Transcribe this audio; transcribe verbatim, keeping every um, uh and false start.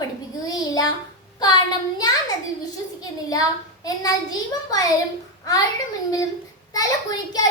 പഠിപ്പിക്കുകയില്ല. കാരണം ഞാൻ അതിൽ വിശ്വസിക്കുന്നില്ല. എന്നാൽ ജീവൻ പോയാലും ആരുടെ മുൻപിലും തല കുനിക്കാ.